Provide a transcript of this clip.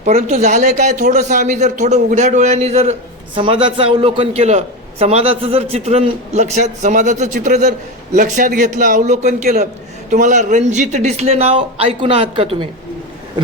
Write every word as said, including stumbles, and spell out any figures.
परंतु झालंय काय, थोडंसं आम्ही जर थोडं उघड्या डोळ्यांनी जर समाजाचं अवलोकन केलं, समाजाचं जर चित्रण लक्षात समाजाचं चित्र जर लक्षात घेतलं, अवलोकन केलं, तुम्हाला रणजित डिसले नाव ऐकून आहात का तुम्ही?